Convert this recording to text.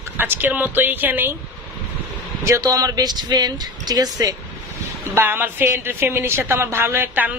আজকের মতো এইখানেই, যেহেতু আমার বেস্ট ফ্রেন্ড, ঠিক আছে, বা আমার ফ্রেন্ডের ফ্যামিলির সাথে আমার ভালো একটা।